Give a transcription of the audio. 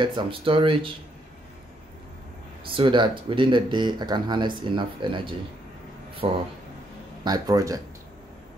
Get some storage so that within the day I can harness enough energy for my project.